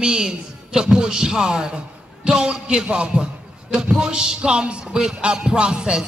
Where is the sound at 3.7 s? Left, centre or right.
Centre.